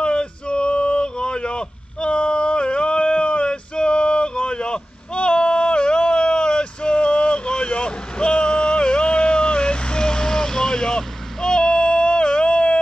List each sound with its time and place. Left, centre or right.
0.0 s male singing: left